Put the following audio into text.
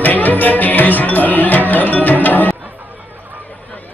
వెంకటేశు మంత్రము.